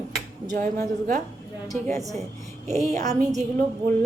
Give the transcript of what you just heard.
জয় মা দুর্গা। ঠিক আছে, এই আমি যেগুলো বললাম।